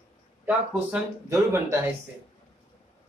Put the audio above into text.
का क्वेश्चन जरूर बनता है इससे।